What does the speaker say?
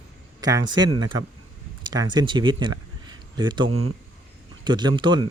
กลางเส้นนะครับ กลางเส้นชีวิตเนี่ยแหละหรือตรง จุดเริ่มต้น